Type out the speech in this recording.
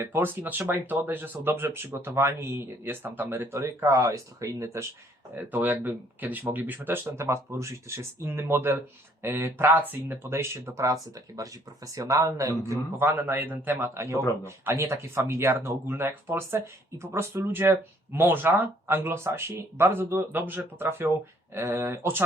Polski. No trzeba im to oddać, że są dobrze przygotowani, jest tam ta merytoryka, jest trochę inny też, to jakby kiedyś moglibyśmy też ten temat poruszyć, też jest inny model pracy, inne podejście do pracy, takie bardziej profesjonalne, ukierunkowane na jeden temat, a nie takie familiarne, ogólne jak w Polsce. I po prostu ludzie morza, Anglosasi, bardzo dobrze potrafią